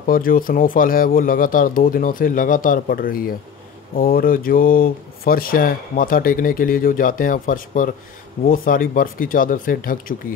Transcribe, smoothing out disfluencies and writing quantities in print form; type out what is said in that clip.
पर जो स्नोफॉल है वो लगातार 2 दिनों से लगातार पड़ रही है और जो फर्श हैं माथा टेकने के लिए जो जाते हैं फर्श पर, वो सारी बर्फ़ की चादर से ढक चुकी।